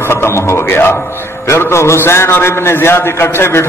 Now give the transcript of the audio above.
खत्म हो गया। फिर तो हुसैन और इब्ने ज़ियाद इकट्ठे।